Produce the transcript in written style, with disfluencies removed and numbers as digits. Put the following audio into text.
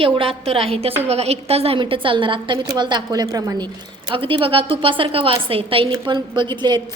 एवढा अत्तर आहे. त्यासोबत बघा 1 तास 10 मिनटं चालणार. आत्ता मी तुम्हाला दाखवल्याप्रमाणे अगदी बघा तुपासारखा वास आहे. ताईंनी पण बघितले.